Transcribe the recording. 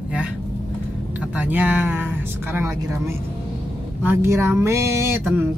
Ya, katanya sekarang lagi rame. Lagi rame.